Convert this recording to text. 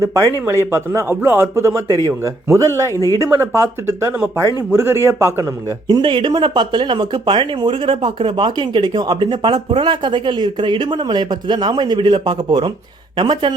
பழனி மலையை பார்த்தோம்னா அவ்வளோ அற்புதமா தெரியுங்க. முதல்ல இந்த இடும்பனை பார்த்துட்டு தான் நம்ம பழனி முருகரையே பார்க்கணுங்க. இந்த இடும்பனை பார்த்தாலே நமக்கு பழனி முருகரை பார்க்குற பாக்கியம் கிடைக்கும் அப்படின்னு பல புராண கதைகள் இருக்கிற இடும்பன் மலையை பத்தி தான் நாம இந்த வீடியோல பார்க்க போறோம். நம்ம சேனல்.